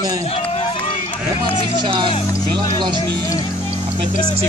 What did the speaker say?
Roman Zivčák, Milan Vlažný a Petr Skřiv.